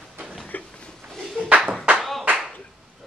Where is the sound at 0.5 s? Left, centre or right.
Left.